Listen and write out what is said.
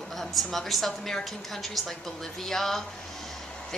Some other South American countries like Bolivia.